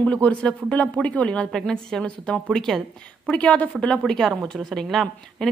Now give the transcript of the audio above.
உங்களுக்கு ஒரு சில ஃபுட்டெல்லாம் பிடிக்கும் இல்லைங்களா, அது ப்ரெக்னன்சி டைமில் சுத்தமாக பிடிக்காது. பிடிக்காத ஃபுட்டெல்லாம் பிடிக்க ஆரம்பிச்சிடும், சரிங்களா? எனக்கு.